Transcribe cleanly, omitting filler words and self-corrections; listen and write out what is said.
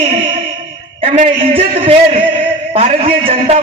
એમણે ઇજ્જતભેર ભારતીય જનતા.